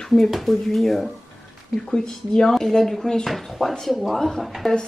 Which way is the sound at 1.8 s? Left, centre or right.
Centre.